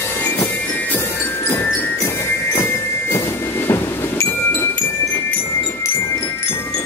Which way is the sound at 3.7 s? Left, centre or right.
Left.